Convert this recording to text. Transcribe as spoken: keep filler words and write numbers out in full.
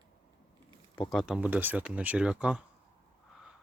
Поки там буде свято на черв'яка.